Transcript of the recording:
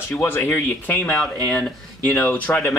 You wasn't here. You came out and, you know, tried to